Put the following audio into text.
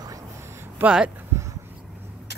But